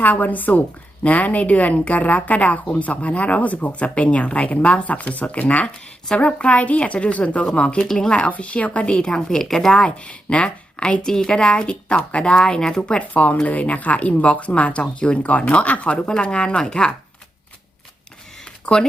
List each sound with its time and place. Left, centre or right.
0.0 s a woman's voice: left; by 9.8 s centre
9.8 s speech: left
11.0 s speech: centre
12.8 s speech: left
18.4 s a sound: left